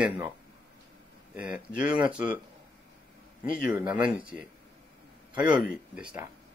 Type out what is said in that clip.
年の10月27日火曜日でした。